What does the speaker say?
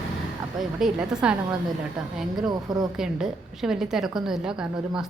അപ്പോൾ ഇവിടെ ഇല്ലാത്ത സാധനങ്ങളൊന്നുമില്ല കേട്ടോ. ഭയങ്കര ഓഫറും ഒക്കെ ഉണ്ട്. പക്ഷേ വലിയ തിരക്കൊന്നുമില്ല. കാരണം ഒരു മാസം.